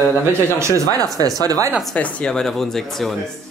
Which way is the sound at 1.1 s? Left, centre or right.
Right.